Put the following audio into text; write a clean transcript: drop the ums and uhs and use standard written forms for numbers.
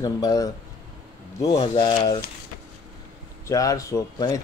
Number 2435।